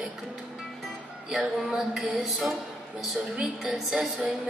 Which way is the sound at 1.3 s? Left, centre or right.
Centre.